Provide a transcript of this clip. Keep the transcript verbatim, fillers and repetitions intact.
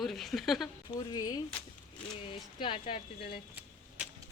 ಪೂರ್ವಿನ ಪೂರ್ವಿ ಎಷ್ಟು ಆಟ ಆಡ್ತಿದ್ದಾಳೆ.